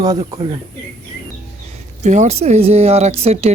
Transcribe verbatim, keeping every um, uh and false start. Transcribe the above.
যোগাযোগ করবেন। ভিউয়ার্স, এই যে আর এক সেট।